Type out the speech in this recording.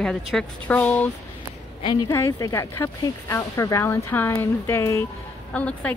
We have the Trix Trolls, and you guys, they got cupcakes out for Valentine's Day. It looks like